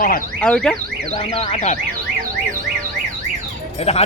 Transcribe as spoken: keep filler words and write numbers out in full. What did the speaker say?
হাত। আর ওইটা? এটা আমরা আট হাত। এটা।